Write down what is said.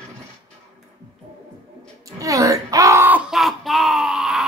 Hey. Oh!